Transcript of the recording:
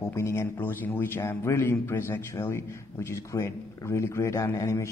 Opening and closing, which I am really impressed actually, which is great, really great. And animation.